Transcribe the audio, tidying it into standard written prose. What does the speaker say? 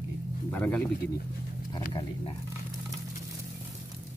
Barangkali begini, barangkali. Nah.